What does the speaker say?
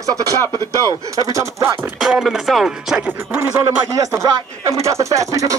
Off the top of the dome. Every time I rock, you know I'm in the zone. Check it. When he's on the mic, he has to rock. And we got the fast speaker.